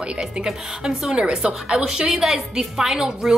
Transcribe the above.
What you guys think. I'm so nervous. So I will show you guys the final room.